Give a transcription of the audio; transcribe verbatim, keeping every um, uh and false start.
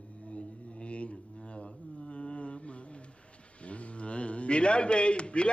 Bilal Bey, Bilal.